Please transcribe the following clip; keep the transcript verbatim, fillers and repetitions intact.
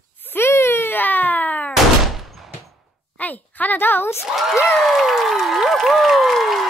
Vuur! Hey, ga nou dood. Woehoe!